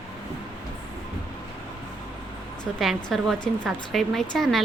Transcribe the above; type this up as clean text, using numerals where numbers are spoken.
So thanks for watching. Subscribe my channel.